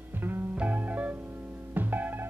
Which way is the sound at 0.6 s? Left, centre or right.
Right.